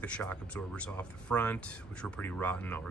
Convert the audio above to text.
The shock absorbers off the front, which were pretty rotten. I'll